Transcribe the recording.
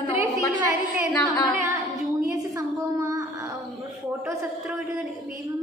Feel വരില്ലായിരുന്നു. നമ്മുടെ ആ ജൂനിയേഴ്സ് സംഭവം, ആ ഫോട്ടോസ് അത്ര ഒരു.